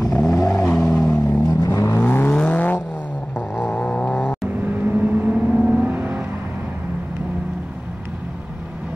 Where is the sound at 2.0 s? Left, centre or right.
Left.